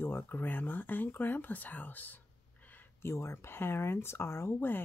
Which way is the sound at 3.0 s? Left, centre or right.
Left.